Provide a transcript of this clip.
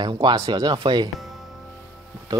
Hôm qua sửa rất là phê. Buổi tối.